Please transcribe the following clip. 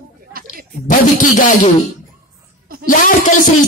ಬದುಕಿಗಾಗಿ. ಯಾರು ಕಲಿಸ್ರಿ?